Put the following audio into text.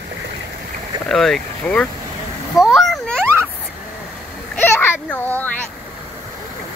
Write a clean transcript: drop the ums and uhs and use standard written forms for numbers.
Probably like 4. 4 minutes? It had not.